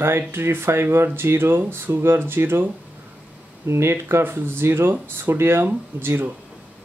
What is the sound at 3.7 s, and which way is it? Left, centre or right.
Speech, right.